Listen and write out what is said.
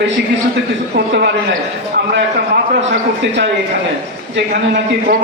বেশি কিছুতে কিছু করতে পারি নাই। আমরা একটা মাদ্রাসা করতে চাই এখানে, যেখানে নাকি।